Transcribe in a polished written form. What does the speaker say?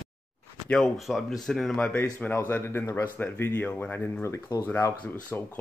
Yo, so I'm just sitting in my basement. I was editing the rest of that video and I didn't really close it out because it was so cold.